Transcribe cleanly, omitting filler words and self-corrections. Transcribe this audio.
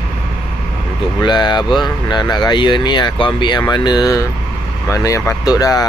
Untuk bulan apa, nak raya ni aku ambil yang mana, mana yang patut dah.